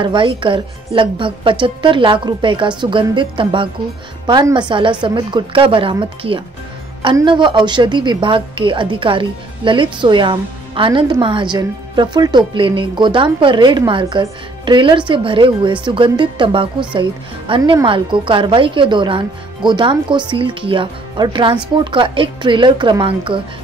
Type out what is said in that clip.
कार्रवाई कर लगभग 75 लाख रुपए का सुगंधित तंबाकू, पान मसाला समेत गुटखा बरामद किया। अन्न व औषधि विभाग के अधिकारी ललित सोयाम, आनंद महाजन, प्रफुल्ल टोपले ने गोदाम पर रेड मारकर ट्रेलर से भरे हुए सुगंधित तंबाकू सहित अन्य माल को कार्रवाई के दौरान गोदाम को सील किया और ट्रांसपोर्ट का एक ट्रेलर क्रमांक।